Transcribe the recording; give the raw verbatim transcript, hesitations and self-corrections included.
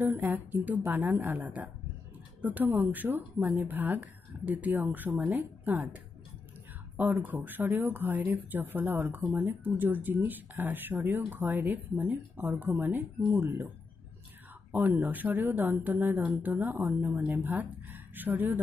এক কিন্তু বানান আলাদা। প্রথম অংশ মানে ভাগ, দ্বিতীয় অংশ মানে কাঁধ। অর্ঘ্য, স্বরেয় ঘয় রেফ জফলা অর্ঘ্য মানে পুজোর জিনিস, আর স্বরেয় ঘয় রেফ মানে অর্ঘ্য মানে মূল্য। অন্ন, স্বরেয় দন্তনয় দন্তন অন্ন মানে ভাত, স্বরেয়।